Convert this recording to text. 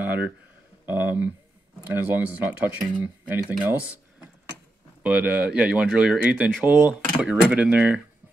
Matter. And as long as it's not touching anything else. But yeah, you want to drill your 1/8 inch hole, put your rivet in there.